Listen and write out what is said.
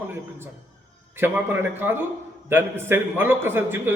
చెప్పించాలి. క్షమాపణలే కాదు, దానికి సరి మరొక్కసారి జీవిత.